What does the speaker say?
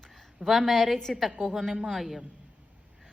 В Америці такого немає.